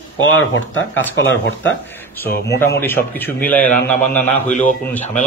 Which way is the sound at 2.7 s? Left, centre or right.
Centre.